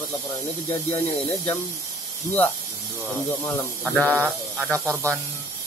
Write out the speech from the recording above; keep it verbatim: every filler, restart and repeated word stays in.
Laporan ini kejadiannya ini jam dua, jam dua malam. Ada ada korban.